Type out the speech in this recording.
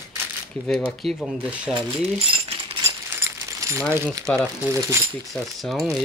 Que veio aqui, vamos deixar ali. Mais uns parafusos aqui de fixação.